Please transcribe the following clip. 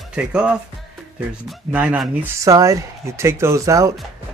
Take off. There's 9 on each side. You take those out.